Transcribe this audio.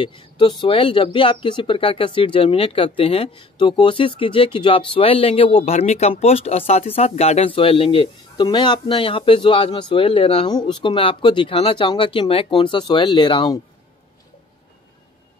तो सोयल जब भी आप किसी प्रकार का सीड जर्मिनेट करते हैं तो कोशिश कीजिए कि जो आप सोयल लेंगे वो वर्मी कंपोस्ट और साथ ही साथ गार्डन सोयल लेंगे। तो मैं अपना यहाँ पे जो आज मैं सोयल ले रहा हूँ उसको मैं आपको दिखाना चाहूँगा कि मैं कौन सा सोयल ले रहा हूँ।